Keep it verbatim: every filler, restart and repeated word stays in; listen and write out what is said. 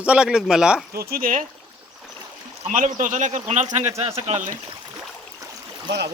लागलेत मला. टोचू दे आम्हाला बी. टोचायला कर, कोणाला सांगायचं असं कळालंय बघा.